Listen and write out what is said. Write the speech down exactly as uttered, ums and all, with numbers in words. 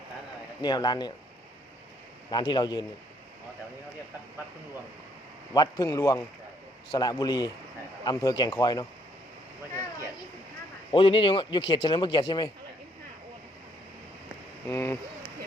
ร้านอะไรครับ เนี่ยครับร้านเนี่ยร้านที่เรายืนเนี่ย อ๋อแถวนี้เขาเรียกวัดวัดพึ่งรวง วัดพึ่งรวง ใช่ สระบุรี ใช่ครับ อำเภอแก่งคอยเนาะ วัดเฉลิมเกียรติ โอ้อยู่นี่อยู่อยู่เขตเฉลิมพระเกียรติใช่ไหมอืม